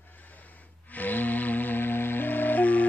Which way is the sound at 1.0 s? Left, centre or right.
Left.